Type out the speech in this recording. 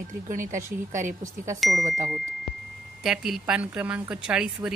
गणिताची ही कार्यपुस्तिका सोडवत आहोत. त्यातील पान क्रमांक 40 वरील.